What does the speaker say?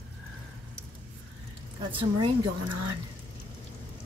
Got some rain going on.